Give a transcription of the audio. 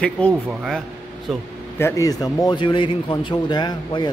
Take over. So that is the modulating control there. Right.